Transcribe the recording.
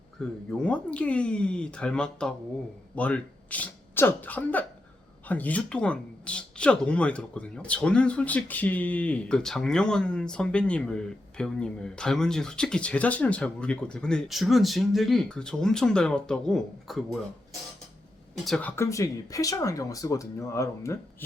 그 용원게이 닮았다고 말을 진짜 한 달, 한 2주 동안 진짜 너무 많이 들었거든요. 저는 솔직히 그 장영원 선배님을, 배우님을 닮은지는 솔직히 제 자신은 잘 모르겠거든요. 근데 주변 지인들이 그 저 엄청 닮았다고, 그 뭐야, 제가 가끔씩 이 패션 안경을 쓰거든요. 알 없는?